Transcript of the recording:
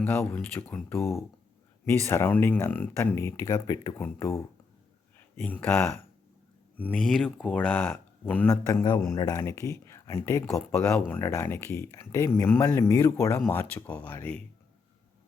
ఉంచుకుంటూ, మీ surrounding అంతా నీట్గా పెట్టుకుంటూ, ఇంకా మీరు కూడా ఉన్నతంగా ఉండడానికి, అంటే గొప్పగా ఉండడానికి, అంటే మిమ్మల్ని మీరు కూడా మార్చుకోవాలి.